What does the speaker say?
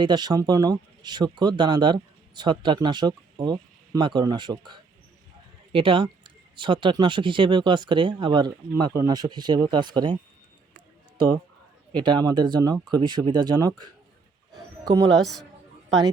সম্পূর্ণ সূক্ষ্ম দানাদার ছত্রাকনাশক ও মাকড়নাশক। এটা ছত্রাকনাশক হিসেবেও কাজ করে, আবার মাকড়নাশক হিসেবেও কাজ করে। তো এটা আমাদের জন্য খুবই সুবিধাজনক। কুমুলাস পানি।